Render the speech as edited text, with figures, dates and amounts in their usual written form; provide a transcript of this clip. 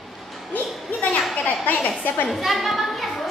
Ini tanya, tanya guys, siapa nih?